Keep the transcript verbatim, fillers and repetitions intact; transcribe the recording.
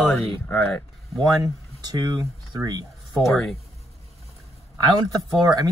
All right. One, two, three, four. Three. I went with the four. I mean.